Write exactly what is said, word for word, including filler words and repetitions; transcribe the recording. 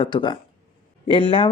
നടത്തുക. എല്ലാ.